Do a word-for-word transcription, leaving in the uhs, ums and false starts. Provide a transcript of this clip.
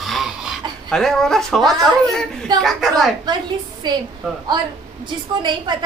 अरे बोला सवा चालू है, क्या कर रहा है? Properly same. हाँ। और जिसको नहीं पता।